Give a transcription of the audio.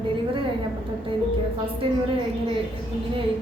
Delivery കഴിഞ്ഞപ്പോൾ തൊട്ട് എനിക്ക് ഫസ്റ്റ് ഡെലിവറി കഴിഞ്ഞ് കുഞ്ഞിനെ.